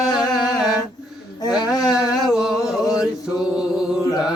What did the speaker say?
ওই।